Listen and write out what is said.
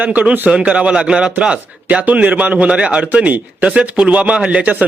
कडून सहन करावा लागणारा त्रास, त्यातून निर्माण होणाऱ्या अडचणी तसेच पुलवामा हल्ल्याच्या.